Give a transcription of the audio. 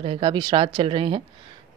रहेगा। अभी श्राद्ध चल रहे हैं।